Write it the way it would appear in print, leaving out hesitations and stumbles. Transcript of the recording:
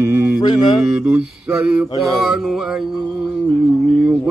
Free, man. الشيطان أن.